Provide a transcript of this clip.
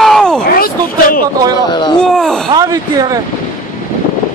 Bist du deppert, Alter! Wow! Habidere!